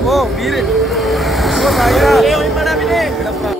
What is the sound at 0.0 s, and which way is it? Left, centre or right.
Vehicle, centre.